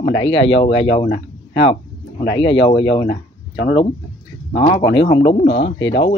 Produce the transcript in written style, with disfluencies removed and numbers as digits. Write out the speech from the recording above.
Mình đẩy ra vô nè, thấy không? Mình đẩy ra vô nè cho nó đúng. Nó còn nếu không đúng nữa thì đối.